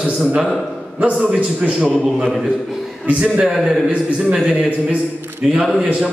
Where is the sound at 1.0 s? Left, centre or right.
Right.